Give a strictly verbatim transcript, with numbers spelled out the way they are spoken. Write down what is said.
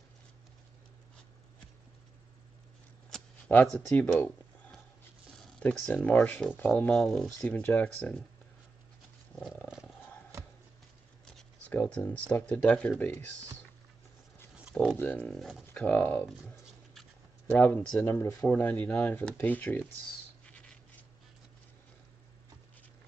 Lots of Tebow. Dixon, Marshall, Polamalu, Steven Jackson. Uh, Skelton stuck to Decker base. Bolden, Cobb. Robinson, number to four ninety-nine for the Patriots.